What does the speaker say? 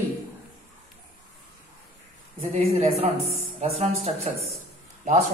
This is resonance structures. Last.